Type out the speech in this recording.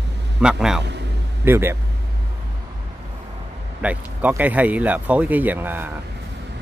Mặt nào đều đẹp. Đây có cái hay là phối cái dàn là.